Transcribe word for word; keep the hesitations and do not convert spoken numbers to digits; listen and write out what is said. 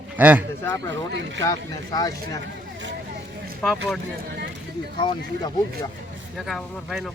હે. આપણે રોટલી, શાક ને છાશ ને પાપડ ને બધું ખાવાની સુવિધા ખૂબ છે. એક આ અમારા ભાઈનો.